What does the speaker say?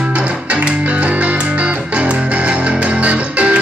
(no speech)